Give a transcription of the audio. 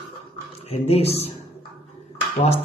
And this was